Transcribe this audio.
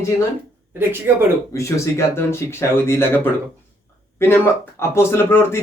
ചെയ്യുന്നവൻ രക്ഷിക്കപ്പെടും, വിശ്വസിക്കാത്തവൻ ശിക്ഷാവിധിയിൽ അകപ്പെടും. പിന്നെ അപ്പോസ്തല പ്രവൃത്തി.